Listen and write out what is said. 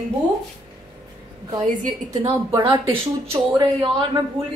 Guys ये इतना बड़ा टिश्यू चोर है यार, मैं भूल गई।